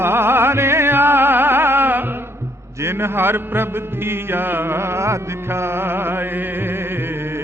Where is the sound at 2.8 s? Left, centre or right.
Right.